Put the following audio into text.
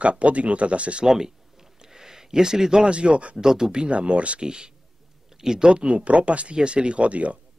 Podignuta da se slomi? Jesi li dolazio do dubina morskih? I do dnu propasti jesi li hodio?